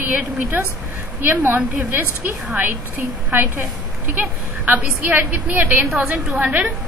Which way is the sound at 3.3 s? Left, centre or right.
Right.